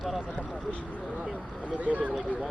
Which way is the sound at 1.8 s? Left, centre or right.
Right.